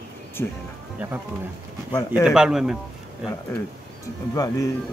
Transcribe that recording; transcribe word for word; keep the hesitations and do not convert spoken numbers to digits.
Tu es là. Il n'y a pas de problème. Voilà. Il n'était pas loin même. Voilà. Euh, on doit aller.